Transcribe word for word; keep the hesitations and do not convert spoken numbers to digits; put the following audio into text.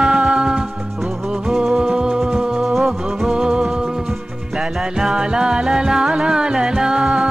ಓಹೋ ಹೋ, ಲಾ ಲಾ ಲಾ ಲಾ ಲಾ ಲಾ ಲಾ.